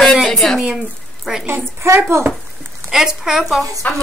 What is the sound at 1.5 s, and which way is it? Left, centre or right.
Speech, right.